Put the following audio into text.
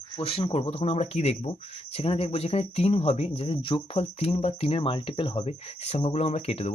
Question করবো তখন আমরা কি দেখব? সেখানে দেখবো যেখানে 3 হবে, যেখানে যোগফল 3 বা 3-এর মাল্টিপল হবে, সে সংখ্যাগুলো আমরা কেটে দেবো।